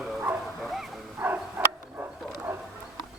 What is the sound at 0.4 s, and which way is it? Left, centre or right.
Bow-wow, centre.